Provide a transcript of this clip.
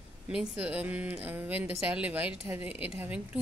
Means when the cell divide, it having two.